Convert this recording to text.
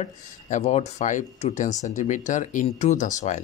About 5 to 10 centimeter into the soil.